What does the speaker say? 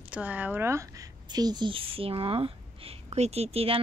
Euro, fighissimo. Qui ti danno.